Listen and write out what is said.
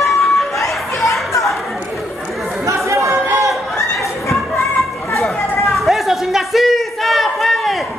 ¡No es cierto! ¡No es cierto! ¡Eso, chinga! ¡Sí se puede!